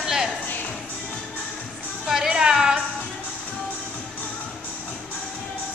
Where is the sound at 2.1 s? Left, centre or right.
Centre.